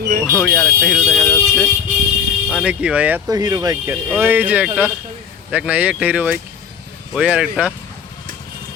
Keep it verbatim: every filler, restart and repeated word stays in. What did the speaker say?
ওই আর একটা হিরো দেখা যাচ্ছে। মানে কি ভাই, এত হিরো বাইক কেন? ওই যে একটা দেখ না, এই একটা হিরো বাইক, ওই আর একটা।